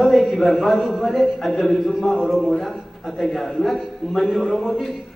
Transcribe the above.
Itti barbaaduuf malee Adda Bilisummaa Oromoodhaa akka jaarmaatti uummanni Oromootiif.